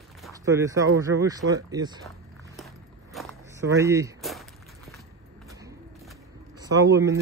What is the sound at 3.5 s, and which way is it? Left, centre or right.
Speech, centre.